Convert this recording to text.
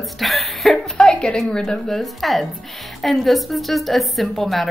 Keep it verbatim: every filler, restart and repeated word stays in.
Start by getting rid of those heads. And this was just a simple matter.